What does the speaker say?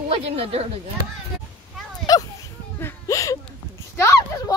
Licking the dirt again. Stop just.